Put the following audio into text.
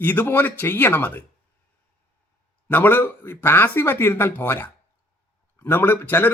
ഇതുപോലെ ചെയ്യണം. അത് നമ്മൾ പാസീവായിട്ട് ഇരുന്നാൽ പോരാ. നമ്മൾ ചിലർ